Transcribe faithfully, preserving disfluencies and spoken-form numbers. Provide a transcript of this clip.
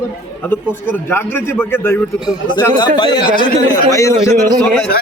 ಅದಕ್ಕೋಸ್ಕರ ಜಾಗೃತಿ ಬಗ್ಗೆ ದಯವಿಟ್ಟು ಪ್ರಚಾರ. By election.